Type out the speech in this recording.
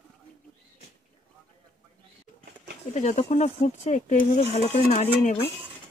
এটা যতক্ষণ না ফুটছে একটু এইভাবে ভালো করে নাড়িয়ে নেব।